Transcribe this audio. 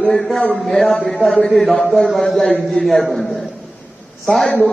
लड़का, मेरा बेटा बेटी डॉक्टर बन जाए, इंजीनियर बन जाए। शायद लोग।